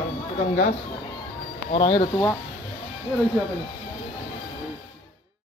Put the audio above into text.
Tukang gas, orangnya udah tua. Ini ada siapa nih?